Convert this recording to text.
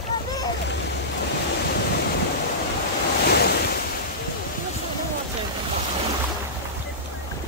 (no speech)